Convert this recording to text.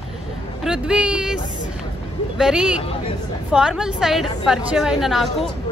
Prithvi's very formal side పరిచయం అయిన నాకు.